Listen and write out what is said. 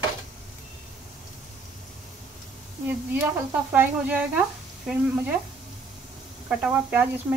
ये जीरा हल्का फ्राई हो जाएगा, फिर मुझे कटा हुआ प्याज इसमें।